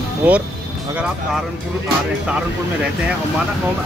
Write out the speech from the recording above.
और अगर आप सहारनपुर आ रहे हैं, सहारनपुर में रहते हैं और माना।